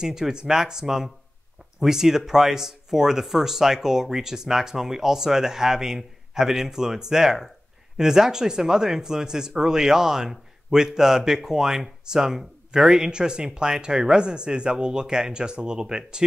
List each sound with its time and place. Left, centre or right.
0.0 s a man's voice: centre